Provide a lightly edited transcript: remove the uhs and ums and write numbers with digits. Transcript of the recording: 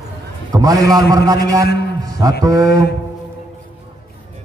Kembali ke pertandingan 1.